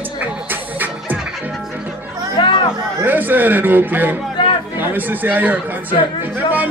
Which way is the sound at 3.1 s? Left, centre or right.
Right.